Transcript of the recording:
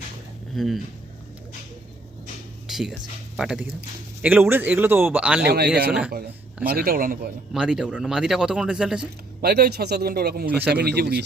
ঠিক আছে, পাটা দেখি দাও। এগুলো উড়ে, এগুলো তো আনলে এনেছো না? মাদিটা উড়ানো পাওয়া যায়। মাদিটা উড়ানো। মাদিটা কতক্ষণ রেজাল্ট আছে? মাদিটা ওই 6-7 ঘন্টা ওরকম উড়িয়েছি, আমি নিজে উড়িয়েছি।